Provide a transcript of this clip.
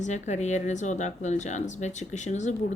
Kariyerinize odaklanacağınız ve çıkışınızı burada.